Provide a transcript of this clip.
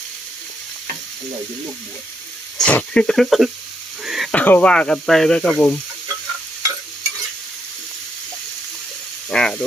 อร่อยจนลูกบวช เอาว่ากันไปนะครับผม